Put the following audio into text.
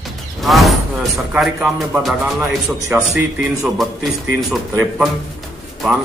हाँ, सरकारी काम में बाधा डालना 186, 332, 353, 5।